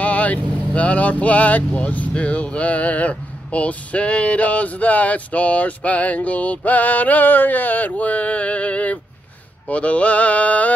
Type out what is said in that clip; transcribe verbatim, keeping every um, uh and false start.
That our flag was still there. Oh, say does that star-spangled banner yet wave for the land?